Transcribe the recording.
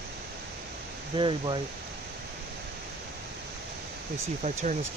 Very bright. Let me see if I turn this